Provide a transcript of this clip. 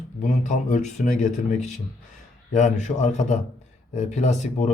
Bunun tam ölçüsüne getirmek için. Yani şu arkada plastik boru.